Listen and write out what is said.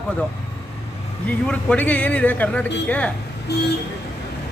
ಹಾಕೋದು. ಈ ಇವ್ರ ಕೊಡುಗೆ ಏನಿದೆ ಕರ್ನಾಟಕಕ್ಕೆ?